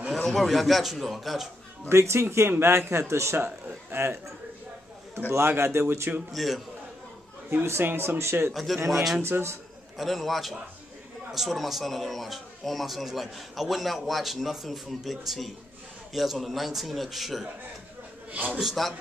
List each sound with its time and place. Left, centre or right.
0.1 s a man's voice: centre
1.9 s speech: right
2.5 s speech: right
3.3 s speech: right
5.3 s speech: right
6.3 s a man's voice: centre
7.8 s speech: right
8.8 s a man's voice: centre
9.2 s speech: right
9.9 s a man's voice: centre
18.3 s a man's voice: right
18.6 s a man's voice: centre